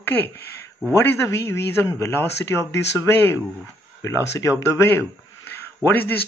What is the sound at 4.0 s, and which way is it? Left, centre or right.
Speech, left.